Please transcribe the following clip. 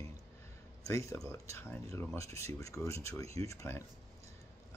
Faith of a tiny little mustard seed which grows into a huge plant.